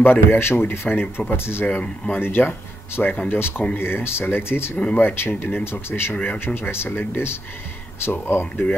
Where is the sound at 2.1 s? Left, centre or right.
Left.